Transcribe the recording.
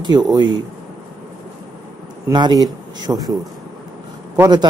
ওই নারীর শ্বশুর। পরে।